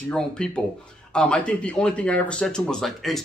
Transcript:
Your own people. I think the only thing I ever said to him was like, hey,